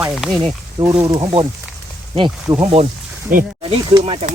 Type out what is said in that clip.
นี่นี่ดูดูดูข้างบน นี่ดูข้างบน นี่อันนี้คือมาจาก